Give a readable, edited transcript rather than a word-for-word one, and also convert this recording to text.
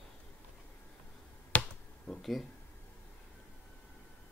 Okay.